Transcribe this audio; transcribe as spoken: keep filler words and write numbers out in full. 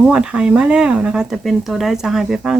งวดไทยมาแล้วนะคะ จะเป็นตัวใดจะให้ไปฟัง